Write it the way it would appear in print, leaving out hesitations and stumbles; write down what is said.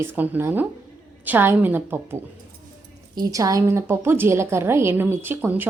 తీసుకుంటున్నాను. చాయ్ మినప్పప్పు, ఈ చాయ్ మినపప్పు, జీలకర్ర, ఎండుమిర్చి, కొంచెం.